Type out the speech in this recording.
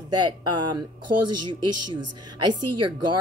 that causes you issues. I see your guard.